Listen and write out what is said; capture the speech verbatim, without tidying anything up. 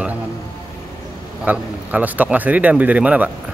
Kalau, kalau stoknya sendiri diambil dari mana, Pak?